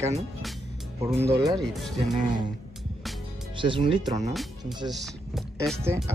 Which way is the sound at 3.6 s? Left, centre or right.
Right.